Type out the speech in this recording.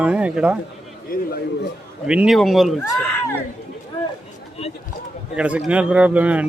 ఇక్కడ విన్ని ఒంగోలు బుల్స్. ఇక్కడ సిగ్నల్ ప్రాబ్లమే అండి.